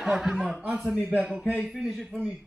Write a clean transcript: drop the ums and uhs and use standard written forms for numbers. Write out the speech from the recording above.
Copy mark. Answer me back, okay? Finish it for me.